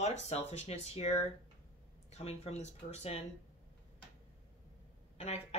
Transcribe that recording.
A lot of selfishness here coming from this person. And I